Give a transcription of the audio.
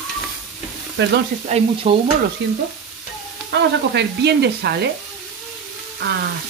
Perdón si hay mucho humo, lo siento. Vamos a coger bien de sal, ¿eh? Así.